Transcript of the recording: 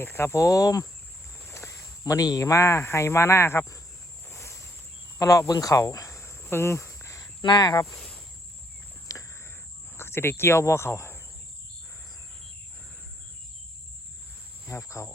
ครับผม มันนี่มาให้มาหน้าครับ มาเลาะเบิ่งเขา เบิ่ง หน้าครับ สิได้เกี่ยวบ่เขา นี่ครับเขา